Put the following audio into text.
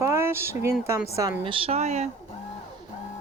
Він там сам мішає.